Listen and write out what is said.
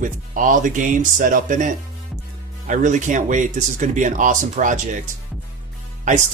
With all the games set up in it. I really can't wait. This is going to be an awesome project. I